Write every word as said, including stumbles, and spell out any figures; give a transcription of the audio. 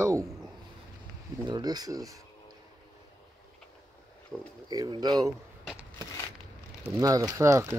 Oh, you know, this is, even though I'm not a Falcon.